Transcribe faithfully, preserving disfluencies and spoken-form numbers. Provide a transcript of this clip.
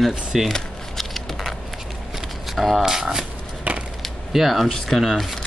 Let's see. Uh, yeah, I'm just gonna.